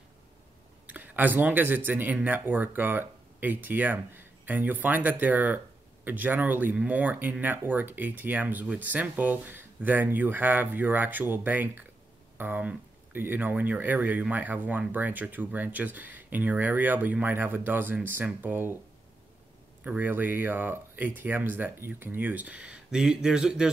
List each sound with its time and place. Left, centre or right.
0.8 s speech: right
19.8 s speech: right